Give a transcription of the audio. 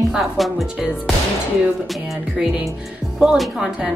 Platform, which is YouTube, and creating quality content.